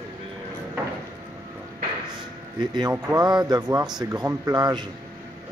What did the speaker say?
Et en quoi d'avoir ces grandes plages?